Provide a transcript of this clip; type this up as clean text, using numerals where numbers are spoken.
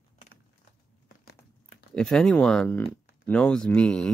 If anyone knows me,